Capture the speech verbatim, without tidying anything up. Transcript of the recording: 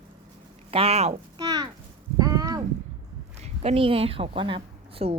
เก้า เก้า เก้า ก็นี่ไงเขาก็นับศู